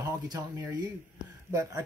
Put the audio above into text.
Honky tonk near you. But I